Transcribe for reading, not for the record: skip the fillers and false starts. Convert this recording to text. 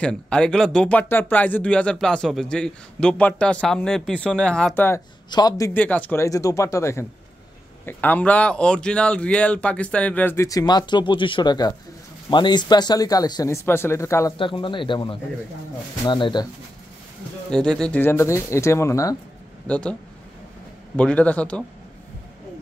আর এগুলো দোপাট্টার প্রাইসে 2000 প্লাস হবে। যে দোপাট্টা সামনে পিছনে হাতায় সব দিক দিয়ে কাজ করা। এই যে দোপাট্টা দেখেন, আমরা original real Pakistani dress দিচ্ছি মাত্র 2500 টাকা। মানে specially collection, special. এটার কালারটা কোনটা না, এটা মনে হয় না, না এটা এটা ডিজাইনটা দিই, এটাই মনে হয় না, দেখো তো বডিটা দেখো তো।